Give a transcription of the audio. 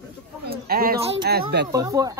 Ask Becca.